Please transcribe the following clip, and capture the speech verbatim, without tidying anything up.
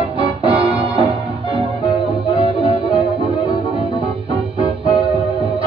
(no speech)